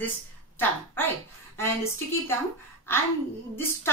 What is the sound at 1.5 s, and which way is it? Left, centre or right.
Speech, centre.